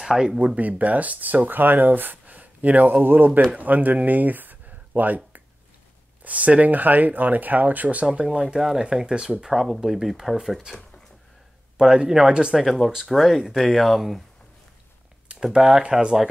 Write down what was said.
Height would be best. So kind of, you know, a little bit underneath, like sitting height on a couch or something like that. I think this would probably be perfect. But I just think it looks great. The back has like